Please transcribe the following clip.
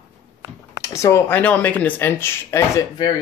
So I know I'm making this exit very